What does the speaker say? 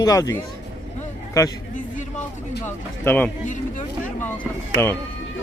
Kalacaksınız? Kaç? Biz 26 gün kaldık. Tamam. 24-26. Tamam.